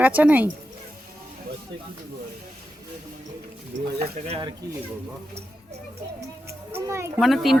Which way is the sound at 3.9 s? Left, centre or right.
Right.